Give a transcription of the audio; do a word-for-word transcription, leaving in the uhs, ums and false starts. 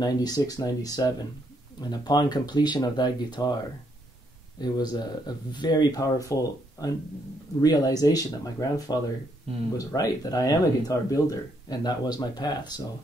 ninety-six, ninety-seven. And upon completion of that guitar, it was a, a very powerful un- realization that my grandfather Mm. was right, that I am a Mm-hmm. guitar builder, and that was my path. So.